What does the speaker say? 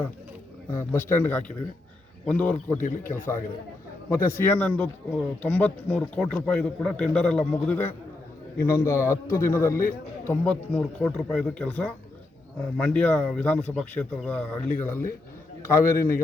Bus ಸ್ಟ್ಯಾಂಡ್ಗೆ ಹಾಕಿದ್ದೀವಿ. 1.5 ಕೋಟಿಯಲ್ಲಿ ಕೆಲಸ ಆಗಿದೆ. ಮತ್ತು CNNದು 93 ಕೋಟಿ ರೂಪಾಯಿದು ಕೂಡ ಟೆಂಡರೆಲ್ಲ ಮುಗಿದಿದೆ. ಇನ್ನೊಂದು 10 ದಿನದಲ್ಲಿ 93 ಕೋಟಿ ರೂಪಾಯಿದು ಕೆಲಸ ಮಂಡ್ಯ ವಿಧಾನಸಭಾ ಕ್ಷೇತ್ರದ ಹಳ್ಳಿಗಳಲ್ಲಿ ಕಾವೇರಿ ನಿಗಮ.